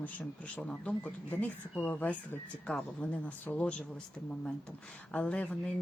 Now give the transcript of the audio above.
Що їм прийшло на думку, то для них це було весело і цікаво, вони насолоджувалися тим моментом, але вони.